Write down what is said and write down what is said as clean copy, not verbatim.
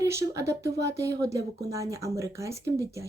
Вирішив адаптувати його для виконання американським дитячим.